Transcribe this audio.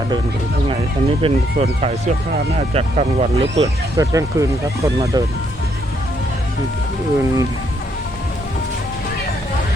เดินดูข้างใน อันนี้เป็นส่วนขายเสื้อผ้าน่าจะกลางวันหรือเปิดกลางคืนครับคนมาเดิน กลางคืน